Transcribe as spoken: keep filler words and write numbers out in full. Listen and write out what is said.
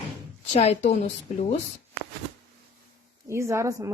Чай Тонус Плюс. І зараз ми.